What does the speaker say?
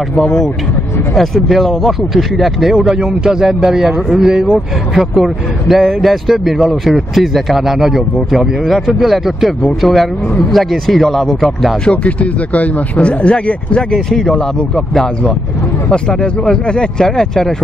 Volt. Ezt például a vasúti sineknél oda nyomta az ember, ilyen volt, és akkor, de ez több mint valószínű, hogy 10 dekánál nagyobb volt. Hát lehet, hogy több volt, szóval az egész híd alá volt aknázva. Sok kis 10 deka egymás mellett. Az egész híd alá volt aknázva. Aztán ez egyszerre.